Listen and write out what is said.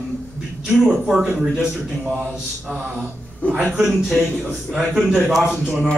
Due to a quirk in the redistricting laws, I couldn't take office until